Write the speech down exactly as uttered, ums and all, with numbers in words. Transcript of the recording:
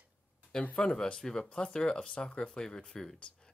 In front of us, we have a plethora of Sakura-flavored foods.